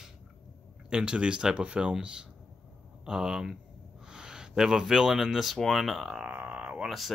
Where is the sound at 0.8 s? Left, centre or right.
Right.